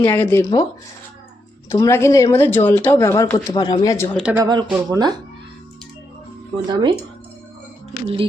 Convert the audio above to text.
আগে দেখবো। তোমরা কিন্তু এর মধ্যে জলটাও ব্যবহার করতে পারো, আমি আর জলটা ব্যবহার করব না। এর মধ্যে আমি।